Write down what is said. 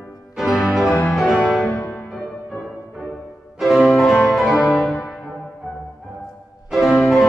(no speech)